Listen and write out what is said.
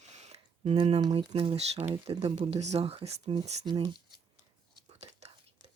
Не на мить не лишайте, да буде захист міцний. Буде так.